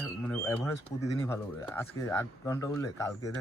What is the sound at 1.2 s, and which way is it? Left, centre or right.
Speech, centre.